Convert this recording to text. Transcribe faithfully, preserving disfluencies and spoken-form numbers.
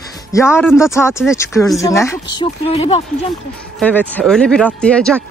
Yarın da tatile çıkıyoruz yine. İnşallah çok kişi yoktur, öyle bir atlayacağım ki. Evet, öyle bir atlayacak.